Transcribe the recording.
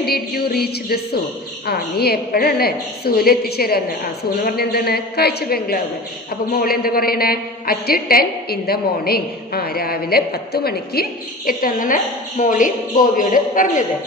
Did you reach the zoo? ആ, നീ എപ്പോഴാണ് സൂവിൽ എത്തിച്ചേരാന്ന്? ആ, സൂ എന്ന് പറഞ്ഞ എന്താണ്? കാഴ്ച ബംഗ്ലാവ്. അപ്പൊ മോളി എന്താ പറയണേ? At 10 in the morning. ആ, രാവിലെ 10 മണിക്ക് എത്താന്നാണ് മോളി ബോബിയോട് പറഞ്ഞത്.